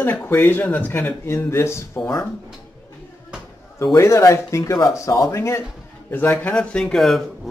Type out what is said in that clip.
An equation that's kind of in this form, the way that I think about solving it is I kind of think of